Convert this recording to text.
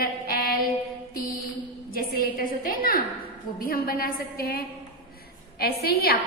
L, T जैसे letters होते हैं ना, वो भी हम बना सकते हैं। ऐसे ही आप।